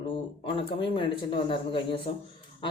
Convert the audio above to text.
ഉണക്കമീൻ മേടിച്ചിട്ട് വന്നായിരുന്നു കഴിഞ്ഞ ദിവസം.